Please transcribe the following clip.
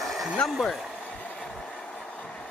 Number.